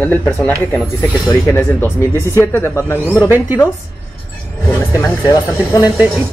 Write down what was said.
Del personaje que nos dice que su origen es del 2017, de Batman número 22, con esta imagen que se ve bastante imponente. Y